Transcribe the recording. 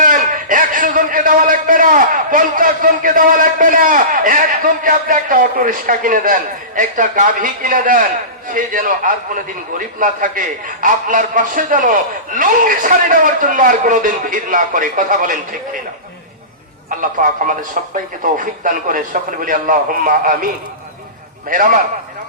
100 জনকে দেওয়া লাগবে না, 50 জনকে দেওয়া লাগবে না, একজনকে আপনি একটা অটো রিক্সা কিনে দেন, একটা গাভী কিনে দেন, সে যেন আর কোনোদিন গরিব না থাকে, আপনার পাশে যেন লুঙ্গি শাড়ি নেওয়ার জন্য আর কোনোদিন ভিড় না করে। কথা বলেন ঠিক কিনা? আল্লাহ পাক আমাদের সবাইকে তৌফিক দান করে, সকলে বলি আল্লাহুম্মা আমিন। ভাইরা আমার।